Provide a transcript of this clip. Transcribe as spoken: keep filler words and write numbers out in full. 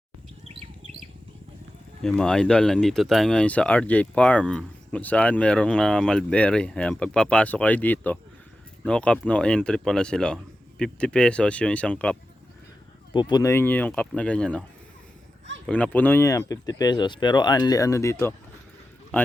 Yung mga idol, nandito tayo ngayon sa R J Farm kung saan merong uh, mulberry. Ayan, pagpapasok kayo dito, no cup no entry pala sila. fifty pesos yung isang cup. Pupunuin niyo yung cup na ganyan, oh. Pag napuno niyo yan, fifty pesos. Pero only ano dito,